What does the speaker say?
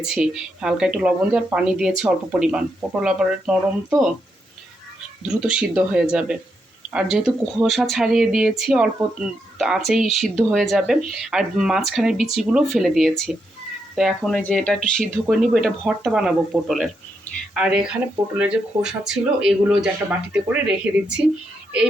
হালকা একটু লবণ দিয়ে আর পানি দিয়েছি অল্প পরিমাণ। পটল আবার নরম তো, দ্রুত সিদ্ধ হয়ে যাবে। আর যেহেতু খোসা ছাড়িয়ে দিয়েছি, অল্প আঁচেই সিদ্ধ হয়ে যাবে। আর মাঝখানের বিচিগুলো ফেলে দিয়েছি। তো এখন এই যে এটা একটু সিদ্ধ করে নিব, এটা ভর্তা বানাবো পটলের। আর এখানে পটলের যে খোসা ছিল এগুলো যে একটা বাটিতে করে রেখে দিচ্ছি। এই।